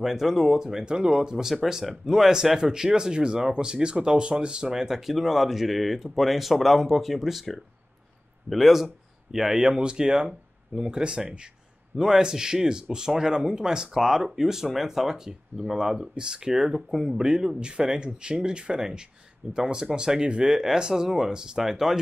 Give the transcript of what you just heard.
Vai entrando outro, vai entrando outro, e você percebe. No SF eu tive essa divisão, eu consegui escutar o som desse instrumento aqui do meu lado direito, porém sobrava um pouquinho para o esquerdo. Beleza? E aí a música ia num crescente. No SX, o som já era muito mais claro e o instrumento estava aqui, do meu lado esquerdo, com um brilho diferente, um timbre diferente. Então você consegue ver essas nuances, tá? Então a